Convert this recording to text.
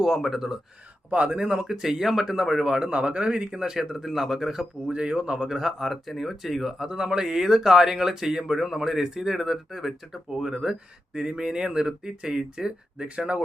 പോകാൻ പറ്റത്തുള്ളൂ. അപ്പോൾ അതിന് നമുക്ക് ചെയ്യാൻ പറ്റുന്ന വഴിപാട് നവഗ്രഹം ഇരിക്കുന്ന ക്ഷേത്രത്തിൽ നവഗ്രഹ പൂജയോ നവഗ്രഹ അർച്ചനയോ ചെയ്യുക. അത് നമ്മൾ ഏത് കാര്യങ്ങൾ ചെയ്യുമ്പോഴും നമ്മൾ രസീത് എടുത്തിട്ട് വെച്ചിട്ട് പോകരുത്. തിരുമേനിയെ നിർത്തി ചെയ്യിച്ച് ദക്ഷിണ.